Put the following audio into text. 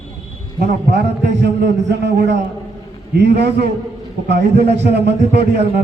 మన భారతదేశంలో నిజంగా కూడా ఈరోజు ఒక 5 లక్షల మందితోటి.